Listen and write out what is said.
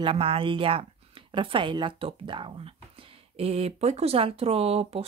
La maglia Raffaella Top Down. E poi cos'altro posso